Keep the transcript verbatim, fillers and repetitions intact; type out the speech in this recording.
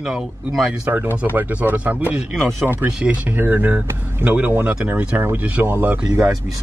You know, we might just start doing stuff like this all the time. We just, you know, showing appreciation here and there. You know, we don't want nothing in return. We just showing love because you guys be